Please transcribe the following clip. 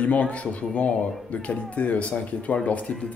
Aliments qui sont souvent de qualité 5 étoiles dans ce type.